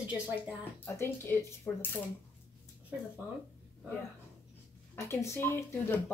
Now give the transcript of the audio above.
Just like that. I think it's for the phone. For the phone? Yeah. I can see through the.